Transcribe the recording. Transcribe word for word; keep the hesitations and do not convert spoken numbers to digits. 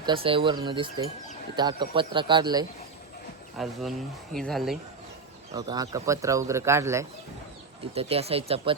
कसं आहे वरनं दिसतंय. तिथं अक्का पत्रा काढलाय, अजून ही झालंय. हो का, अक्का पत्रा वगैरे काढलाय तिथं त्या साईडचा पत्रा.